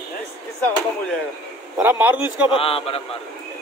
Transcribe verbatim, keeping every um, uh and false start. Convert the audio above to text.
किस्सा खत्म हो जाएगा। बर्फ मार दूँ इसका? हाँ, बर्फ मार दो।